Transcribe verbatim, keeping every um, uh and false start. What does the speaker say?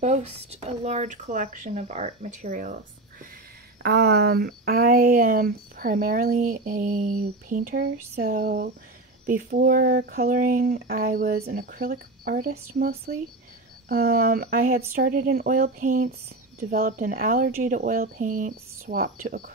Boast a large collection of art materials. Um, I am primarily a painter, so before coloring I was an acrylic artist mostly. Um, I had started in oil paints, developed an allergy to oil paints, swapped to acrylic.